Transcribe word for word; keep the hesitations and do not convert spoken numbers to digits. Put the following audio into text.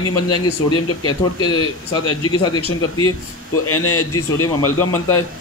बन जाएंगे। सोडियम जब कैथोड के साथ एच जी के साथ रिएक्शन करती है तो N A H G sodium amalgam बनता है।